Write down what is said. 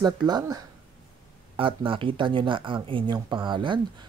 Lang at nakita nyo na ang inyong pangalan.